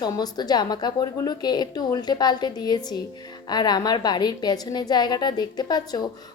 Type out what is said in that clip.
সমস্ত জামা কাপড়গুলোকে একটু উল্টে পাল্টে দিয়েছি। আর আমার বাড়ির পেছনের জায়গাটা দেখতে পাচ্ছ?